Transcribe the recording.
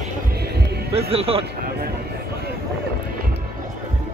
Praise the Lord.